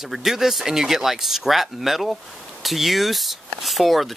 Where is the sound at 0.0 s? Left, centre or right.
Centre.